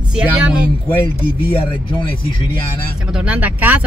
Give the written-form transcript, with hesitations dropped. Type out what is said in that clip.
Siamo in quel di via Regione Siciliana. Stiamo tornando a casa.